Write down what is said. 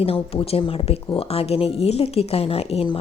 ನಾವು ಪೂಜೆ ಮಾಡಬೇಕು, ಹಾಗೆಯೇ ಏಲಕ್ಕಿ ಕಾಯಿನ ಏನು.